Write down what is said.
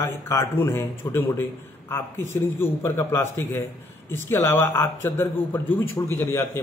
Cartoon है छोटे मोटे, आपकी सिरिंज के ऊपर का प्लास्टिक है, इसके अलावा आप चद्दर के ऊपर जो भी छोड़ के चले जाते हैं।